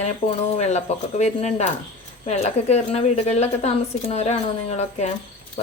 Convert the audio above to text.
പോണു? വെള്ളപ്പൊക്കമൊക്കെ വരുന്നുണ്ടാ? വെള്ളമൊക്കെ കയറുന്ന വീടുകളിലൊക്കെ താമസിക്കുന്നവരാണോ നിങ്ങളൊക്കെ?